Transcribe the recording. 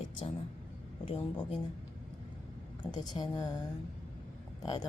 있잖아, 우리 은복이는. 근데 쟤는 나이도.